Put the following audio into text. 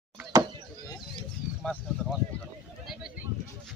মাঝখানে দাঁড়াও, মাঝখানে দাঁড়াও।